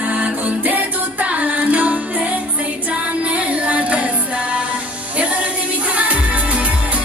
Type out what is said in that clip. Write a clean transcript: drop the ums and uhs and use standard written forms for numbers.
Con te tutta la notte, sei già nella testa. E allora dimmi com'è.